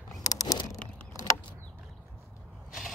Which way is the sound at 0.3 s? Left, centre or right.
Left.